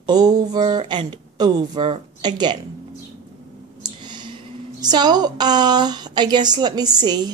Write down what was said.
over and over again. So, I guess let me see.